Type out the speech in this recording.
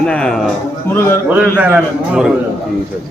என்ன? முருகர். முருகன். முருகன். சரி.